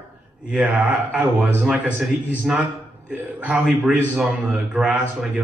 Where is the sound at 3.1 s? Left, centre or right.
Right.